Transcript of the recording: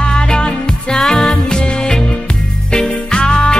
On time, yeah.